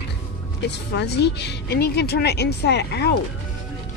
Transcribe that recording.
It's fuzzy, and you can turn it inside out.